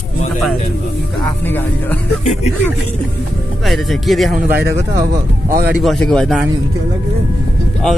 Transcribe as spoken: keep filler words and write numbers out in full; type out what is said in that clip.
यिनको आफ्नै गाडी हो। बाहिर चाहिँ के देखाउनु बाहिरको त, अब अगाडि बसेको भए दामी हुन्थ्यो होला कि।